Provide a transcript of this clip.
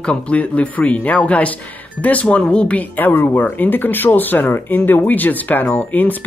Completely free. Now guys, this one will be everywhere, in the control center, in the widgets panel, in